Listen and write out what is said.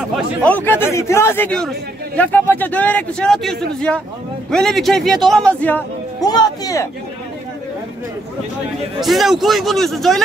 Avukatız, itiraz ediyoruz. Yaka paça döverek dışarı atıyorsunuz ya. Böyle bir keyfiyet olamaz ya. Bu mu adliye? Siz de hukuk uyguluyorsunuz öyle.